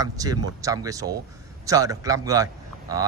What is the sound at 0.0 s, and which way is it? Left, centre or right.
A man's voice, centre.